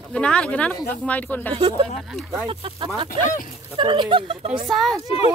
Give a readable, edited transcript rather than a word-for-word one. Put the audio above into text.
Ganahan, ganahan akong gagmay di ko dagko. Kay, ama. Ay sa, si.